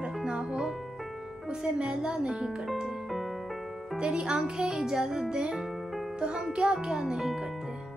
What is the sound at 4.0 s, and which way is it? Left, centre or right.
Music, right.